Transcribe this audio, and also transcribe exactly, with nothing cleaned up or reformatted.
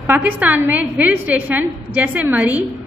पाकिस्तान में hill station जैसे मरी।